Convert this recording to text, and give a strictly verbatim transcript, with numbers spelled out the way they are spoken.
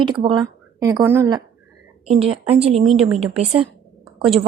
வீட்டுக்கு போகலாம், எனக்கு ஒன்றும் இல்லை என்று அஞ்சலி மீண்டும் மீண்டும் பேச, கொஞ்சம்.